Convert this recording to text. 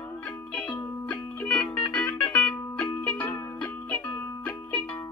(no speech)